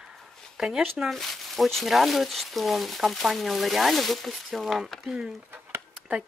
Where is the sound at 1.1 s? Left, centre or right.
Centre.